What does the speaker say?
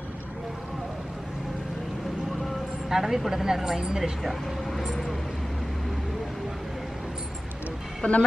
തടവി കൊടുക്കുന്നവർക്ക് ഭയങ്കര ഇഷ്ടമാണ്. അപ്പം നമ്മൾ.